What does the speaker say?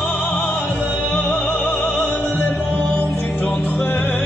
Les monts du.